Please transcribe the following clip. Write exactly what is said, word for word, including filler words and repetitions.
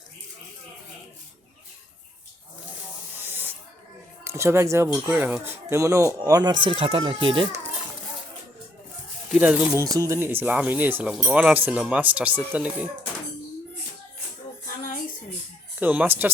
সব এক জায়গায় ভুল করে রাখো। এ মনে অনার্সের খাতা নাকি এটা? কিরা যেন বুংসুং দিয়ে নিয়েছিল, আমি নিয়েছিলাম অনার্সের না মাস্টার্সের তো নাকি? কেউ মাস্টার্স।